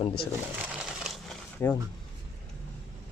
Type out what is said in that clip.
Pandesal na. Yun.